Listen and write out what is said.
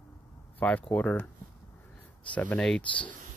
5/4, 7/8.